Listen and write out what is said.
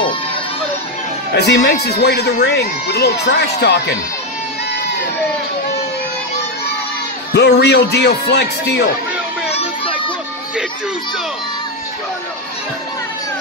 As he makes his way to the ring with a little trash talking. The real deal Flex Steel. Real man looks like what? Get you some! Shut up!